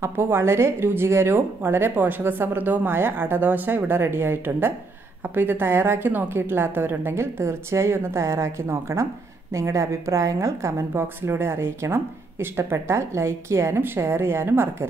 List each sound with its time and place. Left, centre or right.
0.0 s a woman's voice: right